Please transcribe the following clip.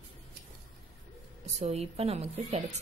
So இப்போ நமக்கு கிடைச்ச.